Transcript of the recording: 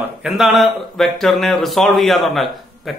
എന്താണ് വെക്ടറിനെ റിസോൾവ് ചെയ്യുക എന്ന് പറഞ്ഞാൽ?